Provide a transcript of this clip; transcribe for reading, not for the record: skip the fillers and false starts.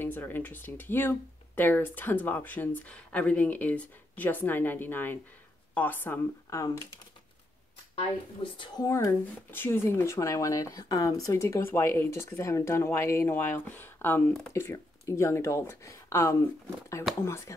Things that are interesting to you. There's tons of options. Everything is just $9.99. Awesome. I was torn choosing which one I wanted. So I did go with YA just because I haven't done a YA in a while. If you're a young adult. I almost got